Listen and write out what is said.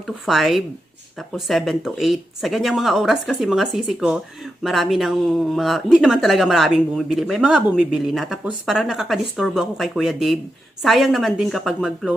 To 5, tapos 7 to 8. Sa ganyang mga oras kasi, mga sisi ko, marami ng mga, hindi naman talaga maraming bumibili. May mga bumibili na. Tapos parang nakakadisturbo ako kay Kuya Dave. Sayang naman din kapag mag-close.